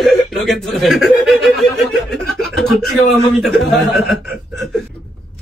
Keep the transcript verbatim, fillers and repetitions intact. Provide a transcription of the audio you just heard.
ロケット団。こっち側あんま見たことない。